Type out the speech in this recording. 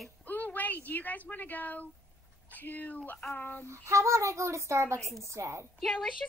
Ooh, wait, do you guys want to go to, How about I go to Starbucks instead? Yeah, let's just